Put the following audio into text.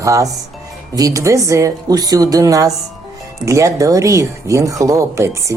Газ, відвезе усюди нас. Для доріг він хлопець.